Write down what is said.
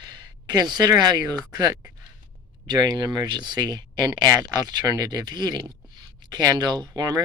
Consider how you will cook during an emergency and add alternative heating. Candle warmer.